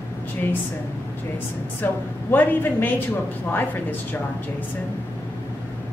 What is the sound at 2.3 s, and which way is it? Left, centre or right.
Speech, left.